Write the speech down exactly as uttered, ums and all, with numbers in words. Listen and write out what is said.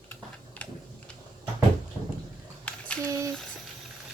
치즈.